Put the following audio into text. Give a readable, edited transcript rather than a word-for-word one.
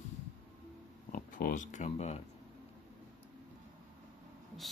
I'll pause and come back.